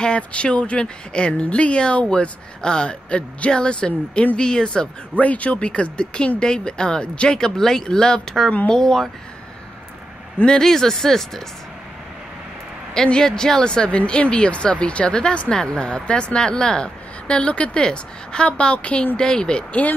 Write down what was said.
Have children, and Leah was jealous and envious of Rachel because the King David, Jacob loved her more. Now these are sisters, and yet jealous of and envious of each other. That's not love. That's not love. Now look at this. How about King David?